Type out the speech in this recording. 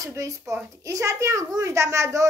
Do esporte. E já tem alguns amadores.